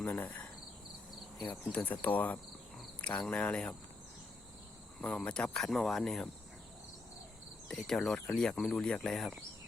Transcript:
นั่นนะ นี่ครับเป็นต้นสตอครับ กลางนาเลยครับ มาจับขันมาวานนี่ครับ แต่เจ้ารถก็เรียกไม่รู้เรียกอะไรครับ